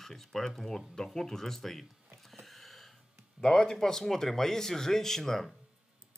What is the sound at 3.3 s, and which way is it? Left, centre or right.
Speech, centre.